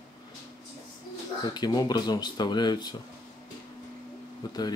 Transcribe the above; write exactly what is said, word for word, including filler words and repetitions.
Таким образом вставляются батареи.